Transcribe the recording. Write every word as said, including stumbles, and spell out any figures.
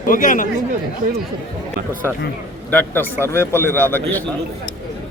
Okay అన్న. Doctor Sarvepalli Radhakrishna.